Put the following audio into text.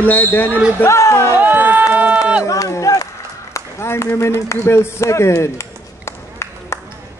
Daniel with the time remaining 12 seconds.